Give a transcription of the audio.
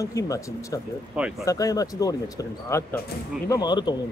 南京町の近く、栄町通りの近くにもあったの。今もあると思うん。